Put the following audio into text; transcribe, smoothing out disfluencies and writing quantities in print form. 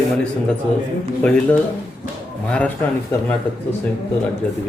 विमानी संघाचं पहिलं महाराष्ट्र आणि कर्नाटकचं संयुक्त राज्य अधिवेशन.